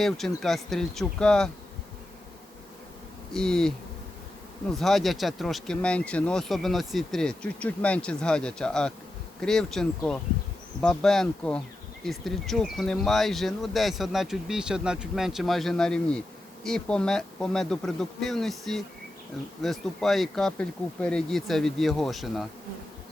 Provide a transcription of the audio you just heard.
Кривченка, Стрільчука і, ну, з Гадяча трошки менше, ну, особливо ці три, чуть-чуть менше з Гадяча, а Кривченко, Бабенко і Стрільчук, вони майже, ну, десь одна чуть більше, одна чуть менше, майже на рівні. І по медопродуктивності виступає капельку впереді, це від Єгошина.